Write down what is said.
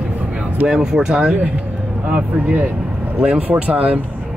Land Before Time. Forget. Land Before Time.